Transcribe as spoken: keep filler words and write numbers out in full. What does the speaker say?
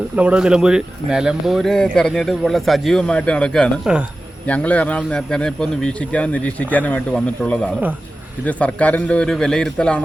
നമ്മുടെ നിലമ്പൂർ? നിലമ്പൂര് തെരഞ്ഞെടുപ്പ് വളരെ സജീവമായിട്ട് നടക്കുകയാണ്. ഞങ്ങൾ എറണാകുളം തെരഞ്ഞെടുപ്പ് ഒന്ന് വീക്ഷിക്കാനും നിരീക്ഷിക്കാനുമായിട്ട് വന്നിട്ടുള്ളതാണ്. ഇത് സർക്കാരിന്റെ ഒരു വിലയിരുത്തലാണ്.